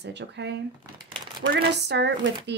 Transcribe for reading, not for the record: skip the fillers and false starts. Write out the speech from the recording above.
Okay, we're going to start with the